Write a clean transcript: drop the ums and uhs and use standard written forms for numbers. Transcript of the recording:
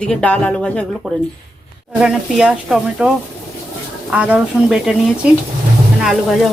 এদিকে ডাল আলু ভাজা এগুলো করে নিই। এখানে পেঁয়াজ, টমেটো, আদা রসুন বেটে নিয়েছি। এখানে আলু ভাজা।